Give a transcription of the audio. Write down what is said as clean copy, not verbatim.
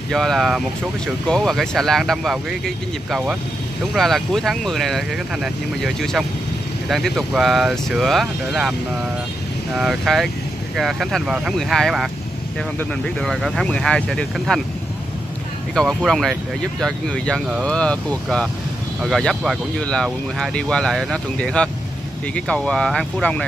Do là một số cái sự cố và cái xà lan đâm vào cái nhịp cầu á. Đúng ra là cuối tháng 10 này là sẽ khánh thành này, nhưng mà giờ chưa xong. Thì đang tiếp tục sửa để làm khánh thành vào tháng 12 các bạn. Theo thông tin mình biết được là có tháng 12 sẽ được khánh thành cái cầu An Phú Đông này để giúp cho người dân ở khu vực Gò Vấp và cũng như là quận 12 đi qua lại nó thuận tiện hơn. Thì cái cầu An Phú Đông này.